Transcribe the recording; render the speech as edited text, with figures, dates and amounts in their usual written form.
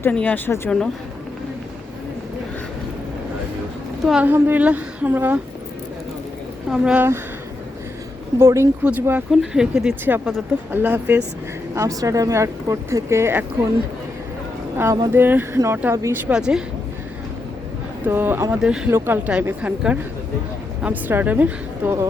নিয়ে আসার জন্য। তো আলহামদুলিল্লাহ আমরা আমরা বোর্ডিং খুঁজবো এখন, রেখে দিচ্ছি আপাতত। আল্লাহ হাফেজ। আমস্টারডাম এয়ারপোর্ট থেকে এখন আমাদের 9:20 বাজে, তো আমাদের লোকাল টাইম এখানকার আমস্টারডামের। তো।